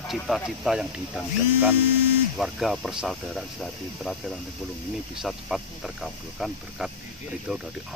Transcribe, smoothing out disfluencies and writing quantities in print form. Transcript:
Cita-cita yang diidam-idamkan warga Persaudaraan Sejati Terate Ranting Pulung ini bisa cepat terkabulkan berkat ridho dari